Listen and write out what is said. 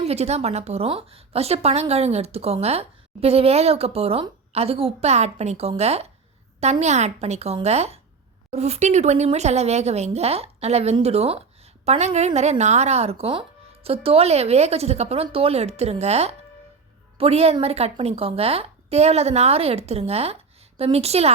வச்சு தான் பண்ண போகிறோம். ஃபஸ்ட்டு பனங்கிழங்கு எடுத்துக்கோங்க. இப்போ இதை வேக வைக்க போகிறோம். அதுக்கு உப்பை ஆட் பண்ணிக்கோங்க, தண்ணி ஆட் பண்ணிக்கோங்க. ஒரு 15 to 20 minutes நல்லா வேக வைங்க, நல்லா வெந்துடும். பனங்கிழங்கு நிறைய நாராக இருக்கும். ஸோ தோலை வேக வச்சதுக்கப்புறம் தோல் எடுத்துருங்க. பொடியாக இந்த மாதிரி கட் பண்ணிக்கோங்க. தேவையில்லாத நாரும் எடுத்துருங்க. இப்போ மிக்சியில்.